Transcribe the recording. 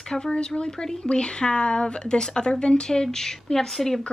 Cover is really pretty. We have this other vintage. We have City of